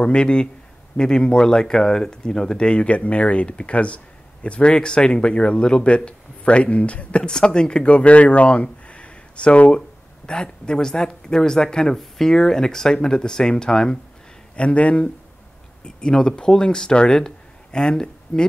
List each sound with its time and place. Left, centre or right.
0.0 s speech: centre